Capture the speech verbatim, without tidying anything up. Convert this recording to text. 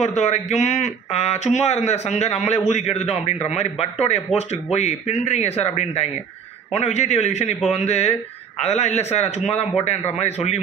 பொறுத்த வரைக்கும் சும்மா இருந்த சங்கம் நம்மளே ஊதி கெடுத்துட்டோம் அப்படின்ற மாதிரி பட்டோடைய போஸ்ட்டுக்கு போய் பின்றீங்க சார் அப்படின்ட்டாங்க. உடனே விஜய் டெலிவிஷன் இப்போ வந்து அதெல்லாம் இல்லை சார், நான் சும்மா தான் போட்டேன்ற மாதிரி சொல்லி.